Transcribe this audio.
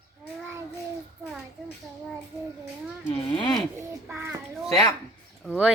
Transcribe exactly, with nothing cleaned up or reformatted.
สวัสดีป่าจงสวัสดีเด้อ อืม ดีป่าลูก แซ่บ โอ้ย.